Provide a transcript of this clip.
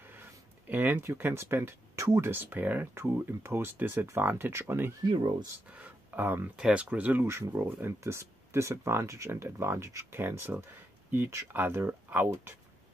And you can spend 2 despair to impose disadvantage on a hero's task resolution roll. And this disadvantage and advantage cancel each other out.